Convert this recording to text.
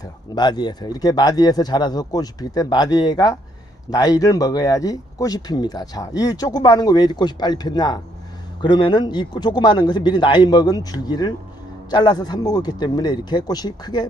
마디에서 이렇게 마디에서 자라서 꽃이 피기 때문에 마디가 나이를 먹어야지 꽃이 핍니다. 자, 이 조그마한 거 왜 이렇게 꽃이 빨리 폈냐? 그러면은 이 조그마한 것은 미리 나이 먹은 줄기를 잘라서 삽목했기 때문에 이렇게 꽃이 크게